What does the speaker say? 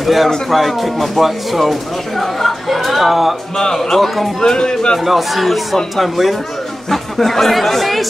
Dad would probably kick my butt, so welcome, and I'll see you sometime later. Congratulations.